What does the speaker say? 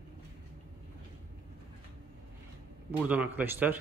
Buradan arkadaşlar.